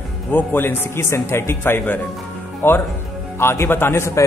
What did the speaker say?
वो Kolinsky synthetic fibre है। और आगे बताने से पहले